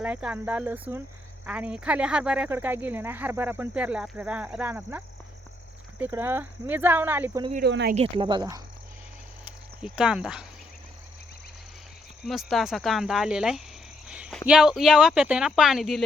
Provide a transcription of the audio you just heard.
कांदा, लसूण आणि खाली हरभऱ्याकडे काय गेले नाही. हरभरा पण पेरला आपल्या रानात ना. तिकडं मी जाऊन आली पण व्हिडिओ नाही घेतला. बघा ही कांदा, मस्त असा कांदा आलेला आहे. या या वाफ्यात आहे ना पाणी दिले.